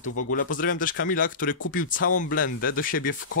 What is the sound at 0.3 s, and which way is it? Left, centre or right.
Speech, left.